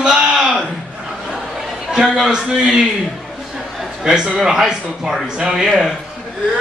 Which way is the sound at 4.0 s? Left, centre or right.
Centre.